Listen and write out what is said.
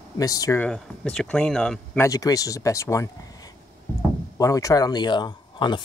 Mr. Clean, Magic Eraser is the best one. Why don't we try it on the